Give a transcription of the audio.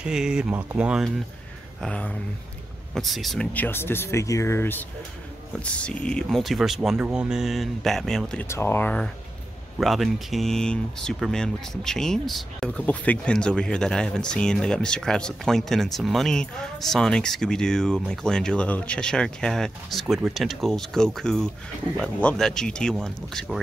Shade, Mach 1. Let's see, some Injustice figures. Let's see, Multiverse Wonder Woman, Batman with the guitar, Robin King, Superman with some chains. I have a couple fig pins over here that I haven't seen. They got Mr. Krabs with plankton and some money, Sonic, Scooby-Doo, Michelangelo, Cheshire Cat, Squidward Tentacles, Goku. Ooh, I love that GT one. Looks great.